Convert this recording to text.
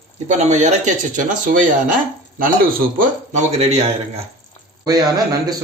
இப்போ நம்ம இறக்கி வச்சோன்னா சுவையான நண்டு சூப்பு நமக்கு ரெடி ஆயிருங்க. சுவையான நண்டு.